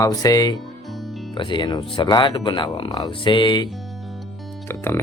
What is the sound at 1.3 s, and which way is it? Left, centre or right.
Speech, centre.